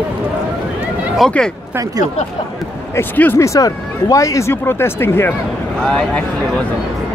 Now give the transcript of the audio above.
Okay, thank you. Excuse me, sir. Why is you protesting here? I actually wasn't.